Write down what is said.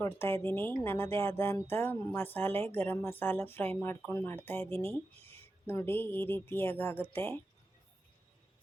ಕೊಡ್ತಾಯಿದ್ದೀನಿ. ನನ್ನದೇ ಆದಂಥ ಮಸಾಲೆ, ಗರಂ ಮಸಾಲೆ ಫ್ರೈ ಮಾಡ್ಕೊಂಡು ಮಾಡ್ತಾಯಿದ್ದೀನಿ. ನೋಡಿ, ಈ ರೀತಿಯಾಗುತ್ತೆ.